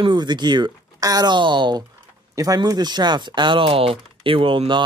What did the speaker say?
Move the gear at all, if I move the shaft at all, it will not.